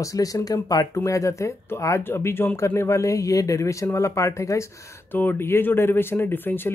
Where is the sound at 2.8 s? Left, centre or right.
Left.